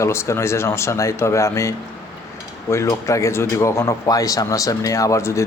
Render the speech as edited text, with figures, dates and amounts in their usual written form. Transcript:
লোকসান হয়েছে, সমস্যা নাই। তবে আমি ওই লোকটাকে যদি কখনো পাই সামনাসামনি, আবার যদি।